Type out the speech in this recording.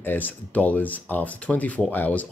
US dollars after 24 hours.